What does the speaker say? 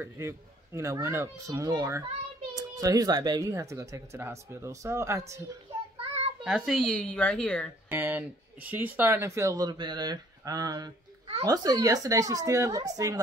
It, you know, went up some more. So he was like, babe, you have to go take her to the hospital. So I see you right here. And she's starting to feel a little better. Most of yesterday, she still seemed